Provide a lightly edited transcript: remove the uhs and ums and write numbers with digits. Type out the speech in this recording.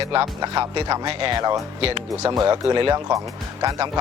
ล็ดลับนะครับที่ทำให้แอร์เราเย็นอยู่เสมอคือในเรื่องของการทำความ